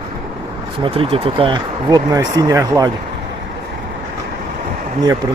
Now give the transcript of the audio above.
Смотрите, какая водная синяя гладь. Днепр.